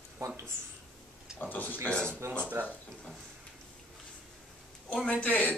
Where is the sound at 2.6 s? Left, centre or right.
Right.